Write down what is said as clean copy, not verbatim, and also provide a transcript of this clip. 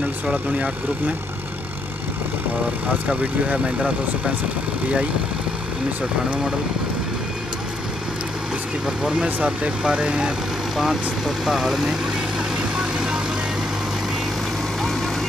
16 दूनी 8 ग्रुप में। और आज का वीडियो है महिंद्रा 265 DI 1998 model. इसकी परफॉर्मेंस आप देख पा रहे हैं 5 तोता हल में।